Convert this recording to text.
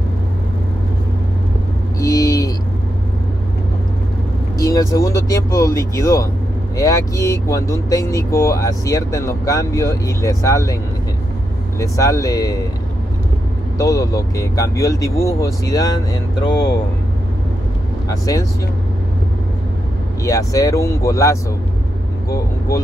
Y en el segundo tiempo liquidó. Es aquí cuando un técnico acierta en los cambios y le sale todo lo que cambió el dibujo. Zidane, entró Asensio y hacer un golazo, un gol.